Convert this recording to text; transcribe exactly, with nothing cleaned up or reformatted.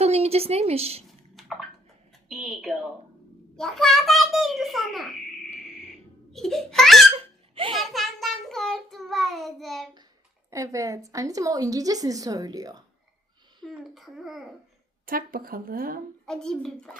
İngilizcesi neymiş? Eagle. Yakaladım dedim sana. Ben senden korktum maalesef. Evet. Anneciğim, o İngilizcesini söylüyor. Hı, tamam. Tak bakalım. Acı biber.